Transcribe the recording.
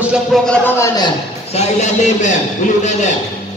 Lang po ang kalamangan sa ilalim. Ulunan.